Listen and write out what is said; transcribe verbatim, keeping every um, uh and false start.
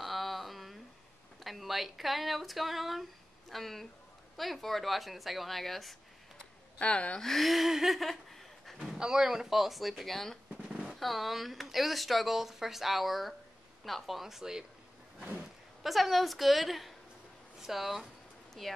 Um, I might kind of know what's going on. I'm looking forward to watching the second one, I guess. I don't know. I'm worried I'm gonna fall asleep again. Um, it was a struggle the first hour, not falling asleep. But something that was good. So, yeah.